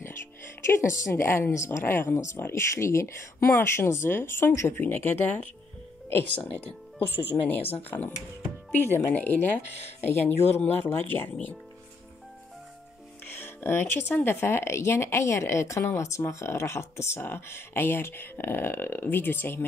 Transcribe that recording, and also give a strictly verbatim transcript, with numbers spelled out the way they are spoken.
Gedin, sizin də əliniz var, ayağınız var, işləyin, maaşınızı son köpüyünə qədər ehsan edin. O sözü mənə yazan xanımlar. Bir də mənə elə, yəni yorumlarla gəlməyin. Keçən dəfə, yəni əgər kanal açmaq rahatdırsa, əgər video çəkmək